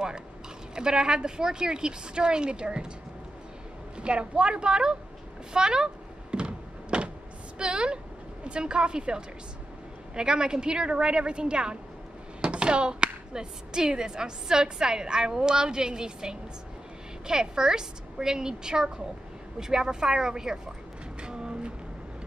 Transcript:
Water. But I have the fork here to keep stirring the dirt. Got a water bottle, a funnel, spoon, and some coffee filters. And I got my computer to write everything down. So let's do this. I'm so excited. I love doing these things. Okay, first we're gonna need charcoal, which we have our fire over here for.